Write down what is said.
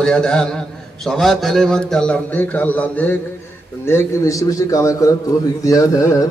দেন। সবাই দিলের মধ্যে আল্লাহ নেক, আল্লাহ নেক নেক বেশি বেশি কামাই করে তৌফিক দিয়ে দেন।